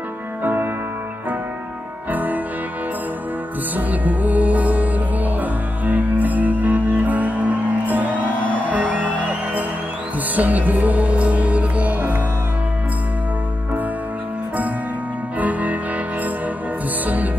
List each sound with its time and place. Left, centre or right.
0.4 s music: right
2.0 s music: right
3.7 s music: right
15.3 s music: right
17.0 s music: right